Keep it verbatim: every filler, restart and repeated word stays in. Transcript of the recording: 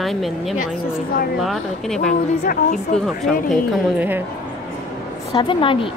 Diamond nha mọi người. A lot. Cái này bằng kim cương hột xoàn thiệt không mọi người ha? seven ninety.